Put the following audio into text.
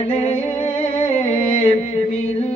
মিল।